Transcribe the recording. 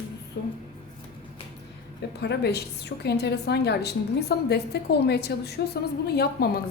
Ve para beşlisi çok enteresan geldi. Şimdi bu insana destek olmaya çalışıyorsanız bunu yapmamanız